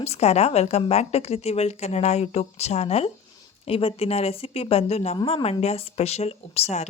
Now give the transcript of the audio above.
ನಮಸ್ಕಾರ, welcome back to Kriti World Kannada YouTube channel. ಇವತ್ತಿನ recipe ಬಂದು ನಮ್ಮ ಮಂಡ್ಯ ಸ್ಪೆಷಲ್ ಉಪ್ಸಾರು.